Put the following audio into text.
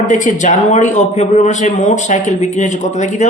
দেখছি জানুয়ারি ও ফেব্রুয়ারি মাসে মোট সাইকেল বিক্রি হয়েছে কত দেখি।